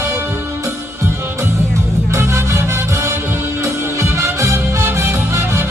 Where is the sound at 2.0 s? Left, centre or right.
Right.